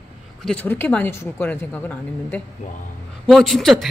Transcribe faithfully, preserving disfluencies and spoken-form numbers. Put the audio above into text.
근데 저렇게 많이 죽을 거라는 생각은 안 했는데. 와. 와, 진짜.